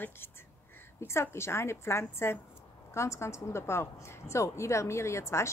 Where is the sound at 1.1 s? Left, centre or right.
Left.